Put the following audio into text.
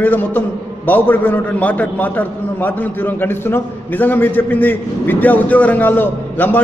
మీద మొత్తం బాగుపడిపోయినటువంటి మాట్లాడుతున్న మాటలను తీవ్రంగా ఖండిస్తున్నాం. నిజంగా మీరు చెప్పింది విద్యా ఉద్యోగ రంగాల్లో లంబాడి.